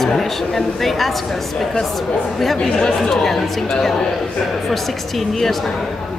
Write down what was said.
Swedish, and they asked us because we have been working together and sing together for 16 years now.